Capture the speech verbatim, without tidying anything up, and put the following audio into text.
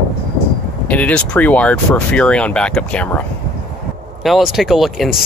And it is pre-wired for a Furrion backup camera. Now let's take a look inside.